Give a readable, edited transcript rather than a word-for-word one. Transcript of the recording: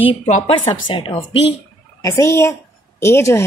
Proper subset of B, ऐसे ही है। ए जो है।